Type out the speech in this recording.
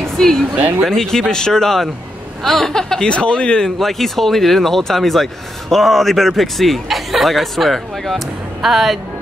C, you Then he'd keep his shirt on. Oh. He's holding it in, like he's holding it in the whole time. He's like, oh, they better pick C. Like, I swear. Oh my god.